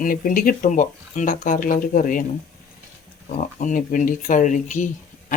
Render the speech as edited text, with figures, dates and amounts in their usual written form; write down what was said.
ഉണ്ണിപ്പിണ്ടി കിട്ടുമ്പോൾ ഉണ്ടാക്കാറുള്ള ഒരു കറിയാണ്. അപ്പോൾ ഉണ്ണിപ്പിണ്ടി കഴുകി.